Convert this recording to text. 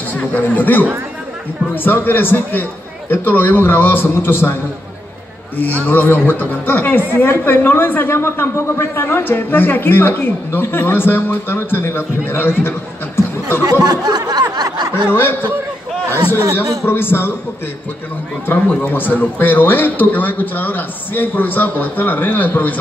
Muchísimo cariño. Digo, improvisado quiere decir que esto lo habíamos grabado hace muchos años y no lo habíamos vuelto a cantar. Es cierto, y no lo ensayamos tampoco para esta noche. Esto es de aquí para aquí. No, no lo ensayamos esta noche ni la primera vez que lo cantamos tampoco. Pero esto, a eso yo le llamo improvisado porque fue que nos encontramos y vamos a hacerlo. Pero esto que van a escuchar ahora sí es improvisado, porque esta es la reina de la improvisación.